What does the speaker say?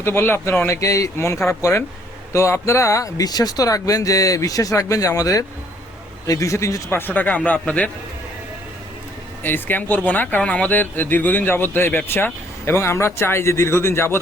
বললে আপনারা অনেকেই মন খারাপ করেন। তো আপনারা বিশ্বাস রাখবেন যে আমাদের এই 200, 300, 500 টাকা আমরা আপনাদের এই স্ক্যাম করব না, কারণ আমাদের দীর্ঘদিন যাবত এই ব্যবসা এবং আমরা চাই যে দীর্ঘদিন যাবত।